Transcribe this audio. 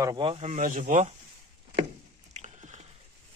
Bor, hammasi bor.